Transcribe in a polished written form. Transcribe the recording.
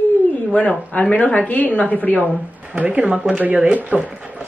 Bueno, al menos aquí no hace frío aún. A ver, que no me acuerdo yo de esto.